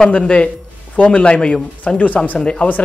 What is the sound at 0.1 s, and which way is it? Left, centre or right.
A woman's voice, left.